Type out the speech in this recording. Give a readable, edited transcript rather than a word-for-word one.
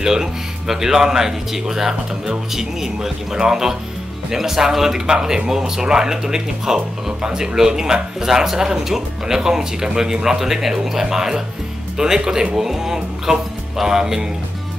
Lớn. Và cái lon này thì chỉ có giá khoảng tầm đâu 9.000, 10.000 một lon thôi. Nếu mà sang hơn thì các bạn có thể mua một số loại nước tonic nhập khẩu ở quán rượu lớn, nhưng mà giá nó sẽ đắt hơn một chút. Còn nếu không thì chỉ cần 10.000 một lon tonic này là uống thoải mái rồi. Tonic có thể uống không, và mình.